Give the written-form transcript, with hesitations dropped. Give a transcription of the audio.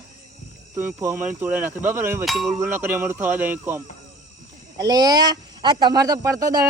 તો હું ફોન મારીને તોડે નાખે, બરાબર? અહીં વચ્ચે બોલ બોલ ના કરી, અમારું થવા દે અહીં કોમ. એટલે આ તમારે તો પડતો.